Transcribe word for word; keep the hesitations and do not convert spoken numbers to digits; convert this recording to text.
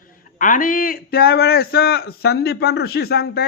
आणि त्यावेळेस संदीपन ऋषी सांगताय.